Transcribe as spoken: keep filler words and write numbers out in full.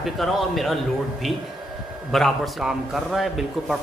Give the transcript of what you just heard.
भी कर रहा हूँ और मेरा लोड भी बराबर से काम कर रहा है, बिल्कुल।